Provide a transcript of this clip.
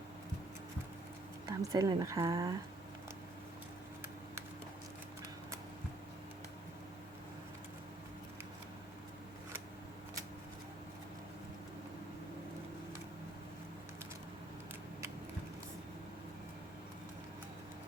ตามเส้นเลยนะคะ